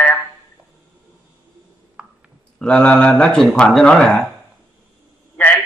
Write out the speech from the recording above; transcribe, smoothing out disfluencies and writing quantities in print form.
Là đã chuyển khoản cho nó rồi hả? Dạ em.